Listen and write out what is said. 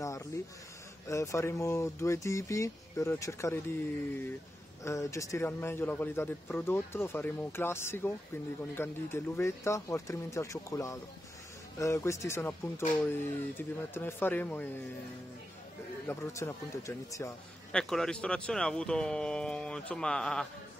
Faremo due tipi per cercare di gestire al meglio la qualità del prodotto. Lo faremo classico, quindi con i canditi e l'uvetta, o altrimenti al cioccolato. Questi sono appunto i tipi di panettone che faremo e la produzione appunto è già iniziata. Ecco, la ristorazione ha avuto, insomma,